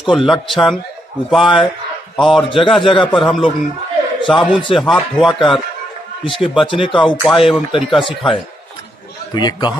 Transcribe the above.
को लक्षण, उपाय और जगह जगह पर हम लोग साबुन से हाथ धोवाकर इसके बचने का उपाय एवं तरीका सिखाएं। तो ये कहाँ?